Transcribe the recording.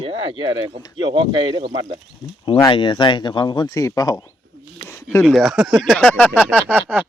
แก่ได้ เขาเกี่ยวคอไก่ได้ เขามัดอะ ง่ายเนี่ยใส่ เจ้าของเป็นคนซี้เป้า ขึ้นแล้ว